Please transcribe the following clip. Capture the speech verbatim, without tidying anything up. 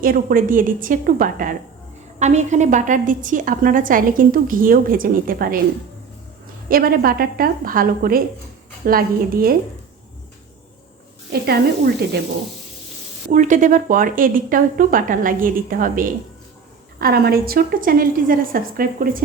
এর উপরে দিয়ে দিচ্ছি একটু বাটার। আমি এখানে বাটার দিচ্ছি, আপনারা চাইলে কিন্তু ঘিয়েও ভেজে নিতে পারেন। এবারে বাটারটা ভালো করে লাগিয়ে দিয়ে এটা আমি উল্টে দেব। উল্টে দেবার পর এদিকটাও একটু বাটার লাগিয়ে দিতে হবে। আর আমার এই ছোট্ট চ্যানেলটি যারা সাবস্ক্রাইব করেছেন।